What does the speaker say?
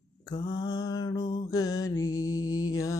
കാണുക നീ.